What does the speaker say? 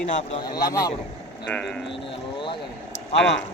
எல்லாமே ஆப்பிடும். மீன் எல்லாம் கிடைக்கும். ஆமாம்.